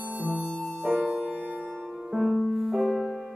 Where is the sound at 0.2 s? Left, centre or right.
Right.